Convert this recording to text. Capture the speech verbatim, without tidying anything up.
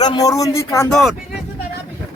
মরুন্দি Kandar.